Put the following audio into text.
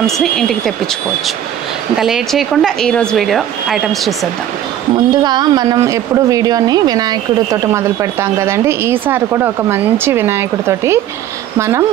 ఐటమ్స్ని ఇంటికి తెప్పించుకోవచ్చు. ఇంకా లేట్ చేయకుండా ఈరోజు వీడియో ఐటమ్స్ చూసేద్దాం. ముందుగా మనం ఎప్పుడు వీడియోని వినాయకుడితోటి మొదలు పెడతాం కదండి. ఈసారి కూడా ఒక మంచి వినాయకుడితోటి మనం